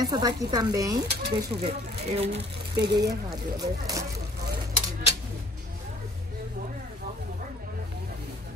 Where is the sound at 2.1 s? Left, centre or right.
Right.